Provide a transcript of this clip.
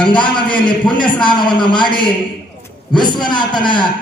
ಗಂಗಾ ನದಿಯಲ್ಲಿ ಪುಣ್ಯ ಸ್ನಾನವನ್ನು ಮಾಡಿ ವಿಶ್ವನಾಥನ.